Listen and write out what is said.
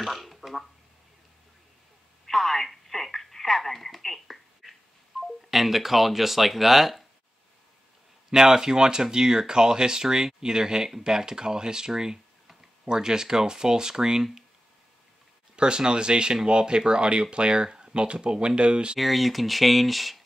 5, 6, 7, 8. End the call just like that. Now if you want to view your call history, either hit back to call history or just go full screen. Personalization, wallpaper, audio player, multiple windows. Here you can change